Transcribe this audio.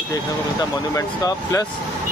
देखने को मिलता है मॉन्यूमेंट्स का, प्लस।